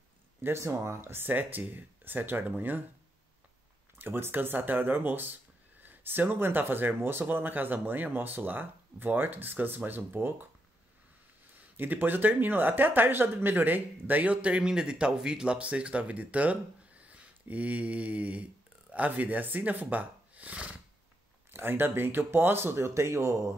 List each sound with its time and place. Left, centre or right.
0.4 s speech: right
4.0 s speech: right
11.7 s speech: right
21.5 s speech: right